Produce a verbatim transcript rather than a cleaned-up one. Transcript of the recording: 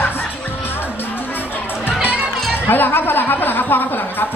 ถอยหลังครับถอยหลังครับถอยหลังครับพอครับถอยหลังครับ